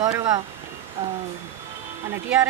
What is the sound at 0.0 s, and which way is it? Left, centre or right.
Speech, centre.